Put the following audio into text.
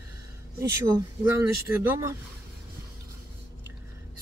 Ничего, главное, что я дома.